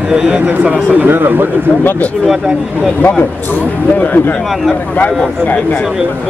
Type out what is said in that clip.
Yonent bi sallallahu alayhi wa sallam. Imaan nag bëgg sa réew.